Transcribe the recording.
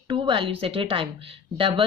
Two values at a time, double.